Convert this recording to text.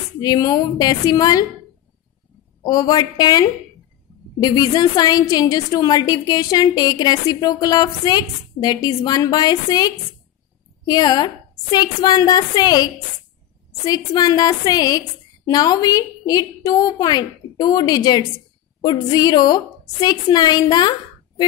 Remove decimal over 10. Division sign changes to multiplication. Take reciprocal of 6, that is 1 by 6. Here 6 1 the 6, 6 1 the 6. Now we need 2 digits. Put 0, 6 9 the